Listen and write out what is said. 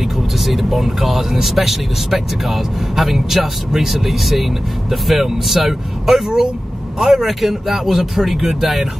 Cool to see the Bond cars and especially the Spectre cars, having just recently seen the film. So overall, I reckon that was a pretty good day, and